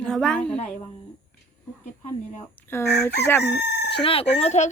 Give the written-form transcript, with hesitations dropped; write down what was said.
ระวัง ก็ได้บาง6-7 พันนี่แล้ว เออสิซ้ำสิน้อยกว่างัวเทิก